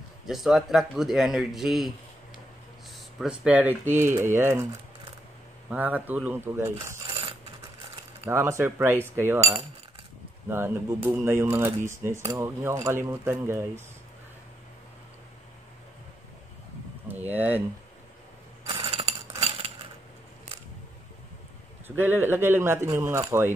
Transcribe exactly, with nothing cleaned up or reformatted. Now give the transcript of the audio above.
Just to attract good energy. Prosperity. Ayan. Makakatulong to guys. Baka ma-surprise kayo ha. Na nagbo-boom na yung mga business. No? Huwag niyo akong kalimutan guys. Ayan. So lagay lang natin yung mga coin.